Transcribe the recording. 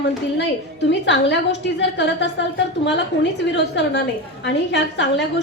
म्हणतील नाही. तुम्ही चांगल्या गोष्टी जर करत असाल तर तुम्हाला कोणीच विरोध करणार नाही आणि ह्या चांगल्या गोष्टी.